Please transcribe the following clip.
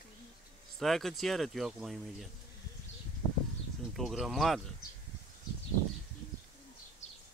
Stai că ți arăt eu acum imediat. Sunt o grămadă.